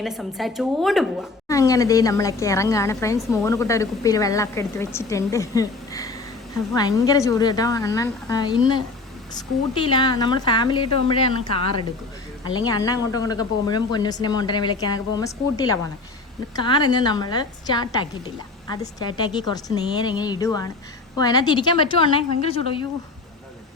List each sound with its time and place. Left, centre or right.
0.0 s a woman's voice: centre
1.5 s speech: centre
12.5 s speech: centre